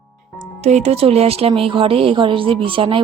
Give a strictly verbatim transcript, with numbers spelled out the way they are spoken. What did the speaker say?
তো এই তো চলে আসলাম এই ঘরে। এই ঘরের যে বিছানায়।